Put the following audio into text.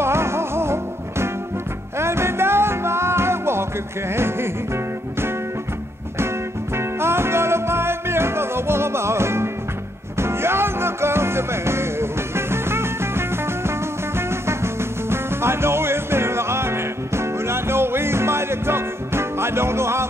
Hand me down my walking cane. I'm gonna find me another woman. Yonder comes the man. I know he's been in the army, but I know he's mighty tough. I don't know how.